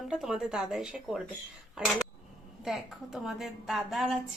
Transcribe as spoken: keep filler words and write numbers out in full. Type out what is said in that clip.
তোমাদের দাদা এসে করবে। আর আমি দেখো তোমাদের দাদার আছে।